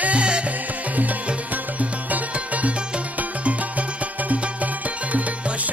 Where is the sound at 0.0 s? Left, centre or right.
Right.